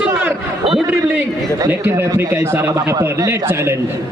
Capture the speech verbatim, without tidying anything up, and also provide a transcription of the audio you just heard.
सुंदर good dribbling, लेकिन referee का इशारा वहां पर लेट चैलेंज।